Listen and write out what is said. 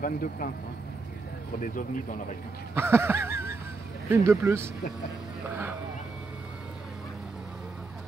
22 plaintes, hein, pour des ovnis dans la région. Une de plus.